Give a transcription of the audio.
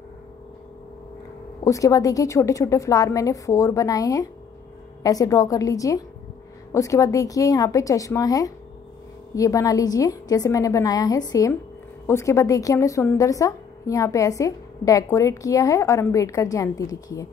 उसके बाद देखिए छोटे छोटे फ्लावर मैंने 4 बनाए हैं, ऐसे ड्रॉ कर लीजिए। उसके बाद देखिए यहाँ पे चश्मा है, ये बना लीजिए जैसे मैंने बनाया है सेम। उसके बाद देखिए हमने सुंदर सा यहाँ पे ऐसे डेकोरेट किया है और अंबेडकर जयंती लिखी है।